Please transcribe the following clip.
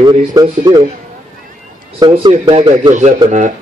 What he's supposed to do. So we'll see if Bad Guy gives up or not.